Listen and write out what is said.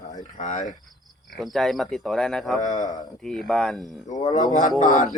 ขาย สนใจมาติดต่อได้นะครับ ที่บ้าน ตัวละ 1,000 บาท